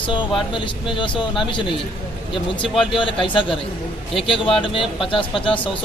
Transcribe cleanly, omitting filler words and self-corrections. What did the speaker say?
सो ward में list में जो सो नाम ही नहीं है। ये म्यूनसिपालिटी वाले कैसा करें, एक एक वार्ड में 50-50, 100-100।